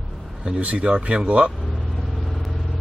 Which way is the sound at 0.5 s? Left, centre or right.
Right.